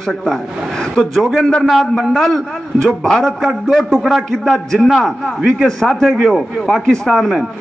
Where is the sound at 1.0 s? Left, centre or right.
Centre.